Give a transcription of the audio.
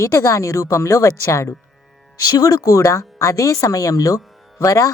వేటగాని రూపంలో వచ్చాడు. శివుడు కూడా అదే సమయంలో వరాహ.